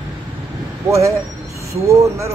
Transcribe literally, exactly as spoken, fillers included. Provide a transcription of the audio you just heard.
वो है सुओ नर।